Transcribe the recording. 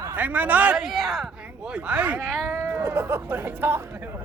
แทงมาน็อต ไป คนละช่อง